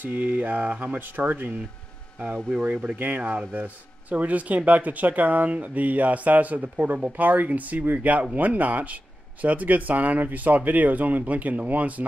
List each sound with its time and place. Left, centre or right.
0.0 s speech: right
2.6 s speech: right